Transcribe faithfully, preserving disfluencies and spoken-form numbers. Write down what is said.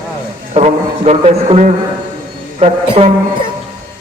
এবং দলটা স্কুলের প্রাক্তন।